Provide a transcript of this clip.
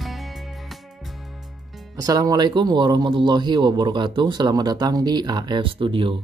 Assalamualaikum warahmatullahi wabarakatuh. Selamat datang di AF Studio.